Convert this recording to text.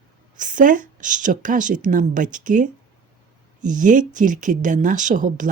Все, що кажуть нам батьки, є тільки для нашого блага.